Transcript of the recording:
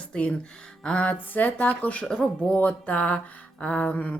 Це також робота.